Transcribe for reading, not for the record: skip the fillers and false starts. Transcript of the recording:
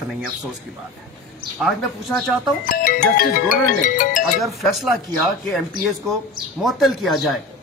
नहीं है, अफसोस की बात है। आज मैं पूछना चाहता हूँ, जस्टिस गोरल ने अगर फैसला किया कि MPAs को मुअत्तल किया जाए।